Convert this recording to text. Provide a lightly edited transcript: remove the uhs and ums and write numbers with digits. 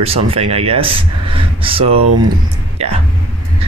Or something, I guess. So, yeah.